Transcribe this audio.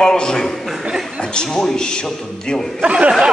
Во лжи. А чего еще тут делать?